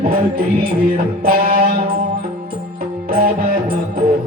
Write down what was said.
ಭಗೀರಥ. ತವ.